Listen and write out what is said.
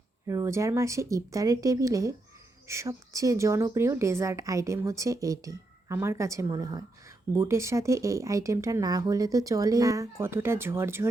রোজার মাসে ইফতারের টেবিলে সবচেয়ে জনপ্রিয় ডেজার্ট আইটেম হচ্ছে এটি, আমার কাছে মনে হয়। বুটের সাথে এই আইটেমটা না হলে তো চলে না। কতটা ঝরঝরে।